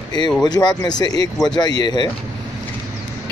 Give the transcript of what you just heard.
वजूहात में से एक वजह यह है।